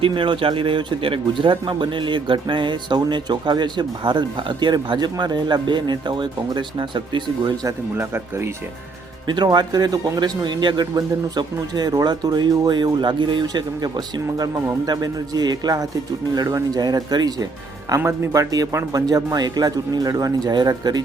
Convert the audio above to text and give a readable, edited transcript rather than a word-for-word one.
મેળો ચાલી રહ્યો છે ત્યારે ગુજરાતમાં બનેલી એક ઘટનાએ સૌને ચોંકાવ્યા છે. અત્યારે ભાજપમાં રહેલા બે નેતાઓએ કોંગ્રેસના શક્તિસિંહ ગોહિલ સાથે મુલાકાત કરી છે. મિત્રો, વાત કરીએ તો કોંગ્રેસનું ઇન્ડિયા ગઠબંધનનું સપનું છે એ રોળાતું રહ્યું હોય એવું લાગી રહ્યું છે, કેમ કે પશ્ચિમ બંગાળમાં મમતા બેનર્જીએ એકલા હાથે ચૂંટણી લડવાની જાહેરાત કરી છે. આમ આદમી પાર્ટીએ પણ પંજાબમાં એકલા ચૂંટણી લડવાની જાહેરાત કરી.